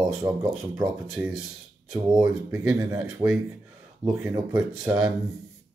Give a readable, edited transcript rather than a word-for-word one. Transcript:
So I've got some properties towards beginning next week, looking up at.